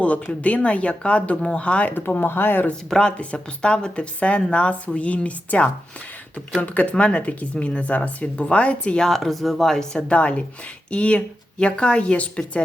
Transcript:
Людина, яка допомагає розібратися, поставити все на свої місця. Тобто, наприклад, в мене такі зміни зараз відбуваються, я розвиваюся далі. І яка є спеціалізація?